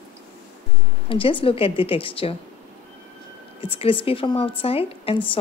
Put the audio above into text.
And just look at the texture. It's crispy from outside and soft.